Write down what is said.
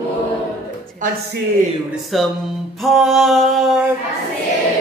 And saved some part.